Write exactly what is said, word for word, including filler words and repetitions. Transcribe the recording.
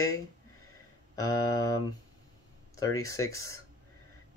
Um, thirty-six.